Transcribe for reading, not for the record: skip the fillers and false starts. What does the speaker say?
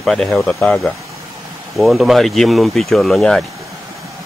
Paɗe hewtataa ga. Wo on tuma hari jimnum piccu on no ñaaɗi.